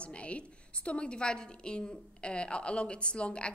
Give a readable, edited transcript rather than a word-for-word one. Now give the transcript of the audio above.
8. Stomach divided in along its long.